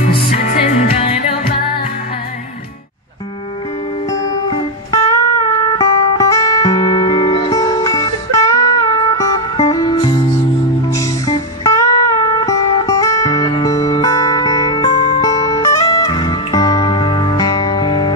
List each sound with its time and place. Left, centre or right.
0.0 s music: centre
4.1 s music: centre